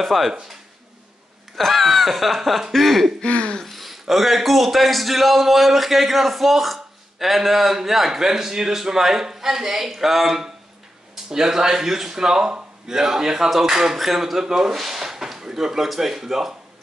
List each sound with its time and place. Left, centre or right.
0.0 s a man's voice: centre
0.3 s speech: centre
1.6 s a man's voice: centre
3.2 s a sound: left
3.6 s a man's voice: centre